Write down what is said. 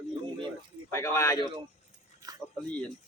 ไปก็ว่าอยู่ ลอตเตอรี่